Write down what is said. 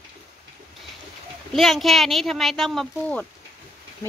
เรื่องแค่นี้ทำไมต้องมาพูด